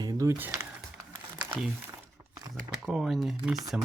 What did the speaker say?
Йдуть такі запаковані, місця.